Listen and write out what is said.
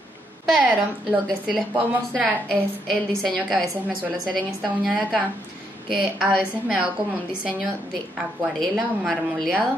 Pero lo que sí les puedo mostrar es el diseño que a veces me suelo hacer en esta uña de acá, que a veces me hago como un diseño de acuarela o marmoleado.